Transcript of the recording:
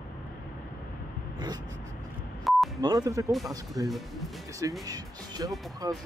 Mám na tebe takovou otázku, David. Jestli víš, z čeho pochází